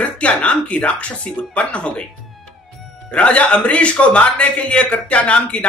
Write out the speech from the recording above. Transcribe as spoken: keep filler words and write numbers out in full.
कृत्या नाम की राक्षसी उत्पन्न हो गई। राजा अम्बरीश को मारने के लिए कृत्या नाम की।